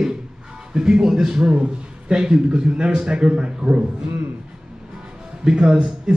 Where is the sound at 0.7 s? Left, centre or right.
Centre.